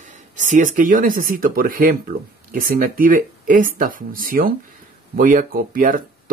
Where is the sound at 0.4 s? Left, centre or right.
Right.